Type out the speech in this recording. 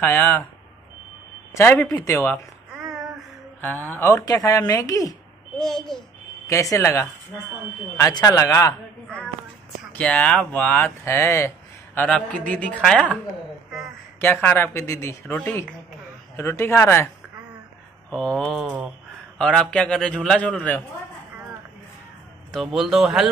खाया? चाय भी पीते हो आप? हाँ, और क्या खाया? मैगी? मैगी। कैसे लगा? अच्छा लगा? क्या बात है। और आपकी दीदी खाया? क्या खा रहा है आपकी दीदी? रोटी? रोटी खा रहा है। ओ, और आप क्या कर रहे हो? झूला झूल रहे हो? तो बोल दो हेलो।